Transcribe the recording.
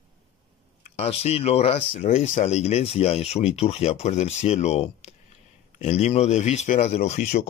Así lo reza la Iglesia en su liturgia, Puerta del Cielo, el himno de vísperas del oficio.